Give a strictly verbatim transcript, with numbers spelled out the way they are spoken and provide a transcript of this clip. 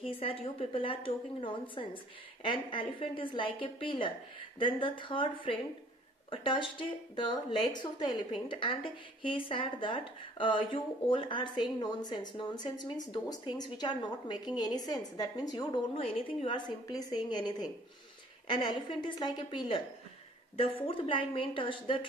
He said, you people are talking nonsense. An elephant is like a pillar. Then the third friend touched the legs of the elephant and he said that uh, you all are saying nonsense. Nonsense means those things which are not making any sense. That means you don't know anything, you are simply saying anything. An elephant is like a pillar. The fourth blind man touched the